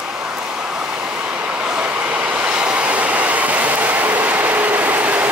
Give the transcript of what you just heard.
(no speech)